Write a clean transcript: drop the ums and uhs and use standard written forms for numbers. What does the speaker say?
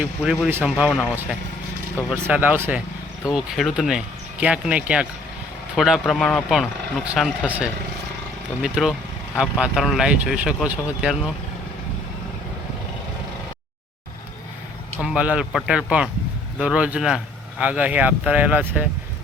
પૂરેપૂરી સંભાવનાઓ છે. તો વરસાદ આવશે તો ખેડૂતને ક્યાંક ને ક્યાંક થોડા પ્રમાણમાં પણ નુકસાન થશે. તો મિત્રો, આપ વાતાવરણ લાઈવ જોઈ શકો છો અત્યારનું. અંબાલાલ પટેલ પણ દરરોજના આગાહી આપતા રહેલા છે.